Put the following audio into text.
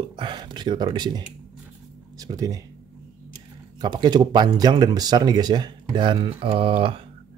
Terus kita taruh di sini. Seperti ini. Kapaknya cukup panjang dan besar nih guys ya. Dan